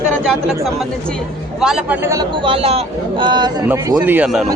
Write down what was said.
ఇతర జాతులకు సంబంధించి వాళ్ళ పండుగలకు వాళ్ళ అన్న ఫోన్ అన్నాను.